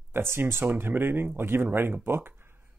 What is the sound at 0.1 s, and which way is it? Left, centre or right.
Speech, right.